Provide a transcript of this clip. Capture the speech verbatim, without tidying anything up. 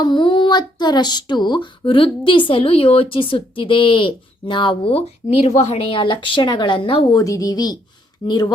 ಮೂವತ್ತರಷ್ಟು ವೃದ್ಧಿಸಲು ಯೋಚಿಸುತ್ತಿದೆ. ನಾವು ನಿರ್ವಹಣೆಯ ಲಕ್ಷಣಗಳನ್ನು ಓದಿದ್ದೀವಿ. ನಿರ್ವ.